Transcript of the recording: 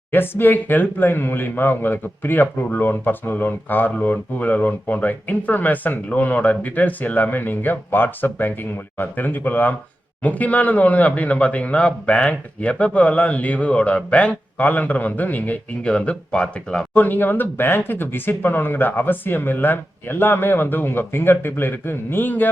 SBI helpline மூலியமா உங்களுக்கு pre approved loan, personal loan, car loan, two wheeler loan போன்ற information, லோனோட details எல்லாமே நீங்க வாட்ஸ்அப் பேங்கிங் மூலியமா தெரிஞ்சுக்கொள்ளலாம். முக்கியமானது ஒன்று அப்படின்னு பார்த்தீங்கன்னா, பேங்க் எப்பப்பெல்லாம் லீவோட பேங்க் காலண்டர் வந்து நீங்க இங்க வந்து பார்த்துக்கலாம். ஸோ நீங்க வந்து பேங்க்குக்கு விசிட் பண்ணணுங்கிற அவசியம் இல்லை. எல்லாமே வந்து உங்க ஃபிங்கர் டிப்ல இருக்கு. நீங்க